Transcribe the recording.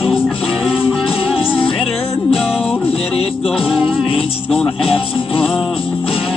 Okay. Just let her know, let it go, and then she's gonna have some fun.